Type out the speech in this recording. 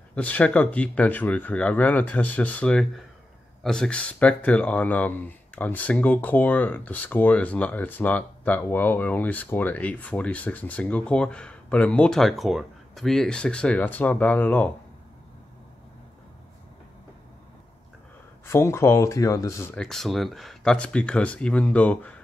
Let's check out Geekbench really quick. I ran a test yesterday. As expected on single core, the score is not that well. It only scored at 846 in single core, but in multi-core, 3868, that's not bad at all. Phone quality on this is excellent. That's because even though